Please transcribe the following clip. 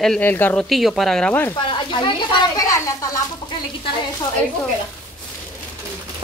El garrotillo para grabar. Yo pensé que para pegarle a Talapa porque le quitara eso. Ahí.